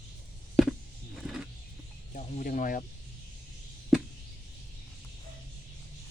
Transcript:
เจาะหูจักหน่อยครับ